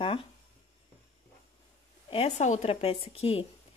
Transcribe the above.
Tá? Essa outra peça aqui,